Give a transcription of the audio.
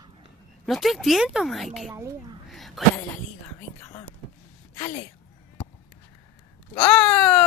No te entiendo, Michael. De la liga. Con la de la liga, venga, va. Dale. ¡Gol!